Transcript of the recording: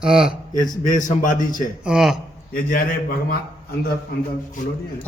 એ બે સંવાદી છે. એ જ્યારે ભગવાન અંદર અંદર ખોલો નહીં.